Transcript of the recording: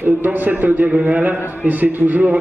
Dans cette diagonale, et c'est toujours